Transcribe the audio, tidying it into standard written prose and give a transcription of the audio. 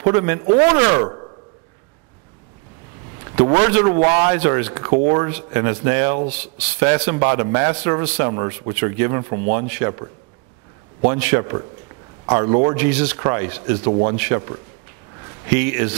Put them in order. The words of the wise are as gores and as nails fastened by the master of assemblers, which are given from one shepherd. One shepherd. Our Lord Jesus Christ is the one shepherd. He is